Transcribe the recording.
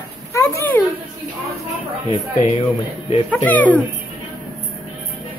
I do. They film. They film.